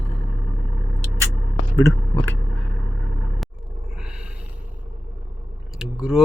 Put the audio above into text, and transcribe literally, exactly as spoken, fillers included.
ಬಿಡು. ಓಕೆ ಗುರು.